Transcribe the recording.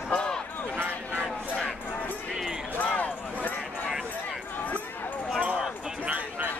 Are the 99%. We are the 99%. We are the 99%.